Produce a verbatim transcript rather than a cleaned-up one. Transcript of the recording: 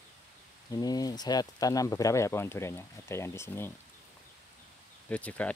Ini saya tanam beberapa ya pohon duriannya. Ada yang di sini. Itu juga.